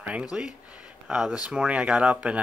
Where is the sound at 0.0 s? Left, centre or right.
Centre.